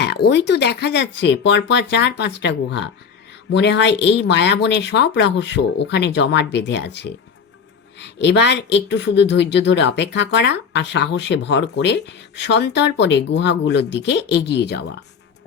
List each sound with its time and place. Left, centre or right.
0.0 s speech: left